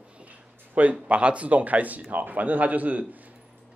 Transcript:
会把它自动开启哈，反正它就是。